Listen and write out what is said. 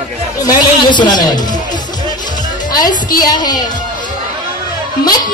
मैं नहीं, ये सुनाने वाली। अर्ज किया है, मत।